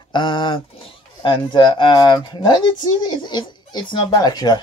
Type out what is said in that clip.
No, it's not bad actually.